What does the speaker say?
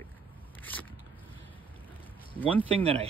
One thing that I